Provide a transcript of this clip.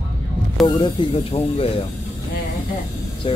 그래픽 이거 좋은 거예요. 네. 제가.